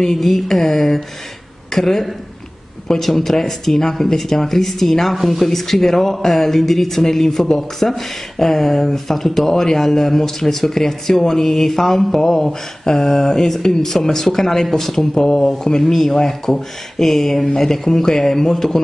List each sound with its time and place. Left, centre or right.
0.0 s speech: centre
15.8 s speech: centre